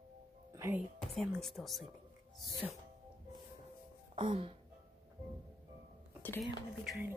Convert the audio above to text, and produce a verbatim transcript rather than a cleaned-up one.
My family's still sleeping, so, um, today I'm gonna be trying to